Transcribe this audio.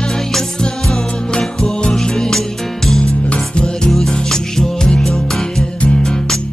Я стал прохожим, растворюсь в чужой толпе.